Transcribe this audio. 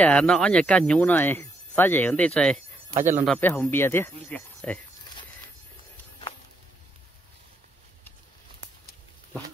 Nó ở nhà cá nhú này, xa dễ hơn đây trời, phải cho lần ra bé hồng bia thế.